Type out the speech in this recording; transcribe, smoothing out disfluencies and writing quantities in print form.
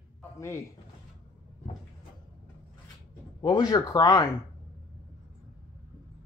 Me. What was your crime?